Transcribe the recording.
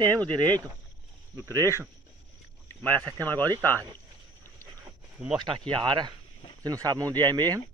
Temos direito do trecho, mas acertamos agora de tarde. Vou mostrar aqui a área. Você não sabe onde é mesmo.